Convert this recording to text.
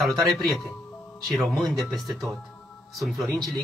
Salutare, prieteni și români de peste tot! Sunt Florin Cilic.